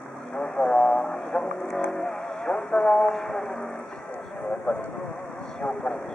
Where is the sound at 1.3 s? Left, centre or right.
Left.